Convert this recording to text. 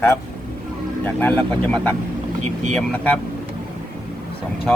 ครับ จากนั้นเราก็จะมาตักครีมเทียมนะครับ 2 ช้